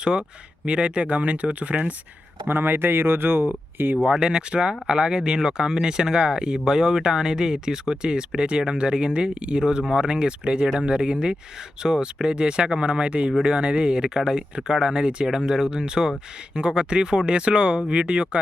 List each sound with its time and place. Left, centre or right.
0.0 s speech: right
2.5 s speech: right
4.2 s speech: right